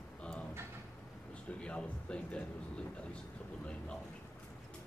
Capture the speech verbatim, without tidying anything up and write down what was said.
Um, Mister Doogie, I would think that it was at least a couple of million dollars.